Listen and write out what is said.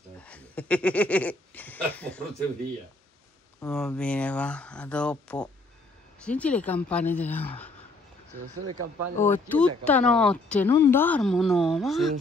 Porto via. Va bene, va, a dopo. Senti le campane della... Sono solo le campane. Oh, tutta notte, non dormono, ma... Sì.